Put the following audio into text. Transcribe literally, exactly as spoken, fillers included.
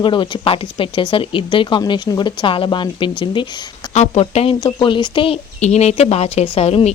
కూడా వచ్చి పార్టిసిపేట్ చేశారు. ఇద్దరి కాంబినేషన్ కూడా చాలా బాగా అనిపించింది. ఆ పొట్టాయనతో పోలిస్తే ఈయనైతే బాగా చేశారు. మీ.